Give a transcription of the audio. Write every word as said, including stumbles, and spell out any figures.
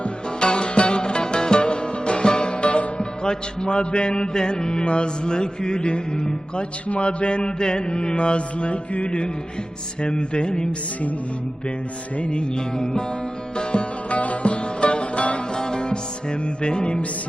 Kaçma benden nazlı gülüm, kaçma benden nazlı gülüm, sen benimsin ben seninim. Sen benimsin.